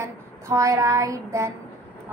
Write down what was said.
Thyroid, then.